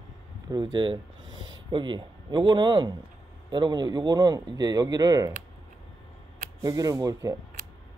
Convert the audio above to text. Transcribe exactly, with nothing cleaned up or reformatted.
그리고 이제 여기 요거는 여러분, 요거는 이게 여기를 여기를 뭐 이렇게.